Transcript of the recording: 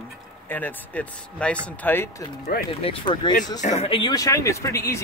And it's nice and tight, and it makes for a great system. And you were showing me it's pretty easy.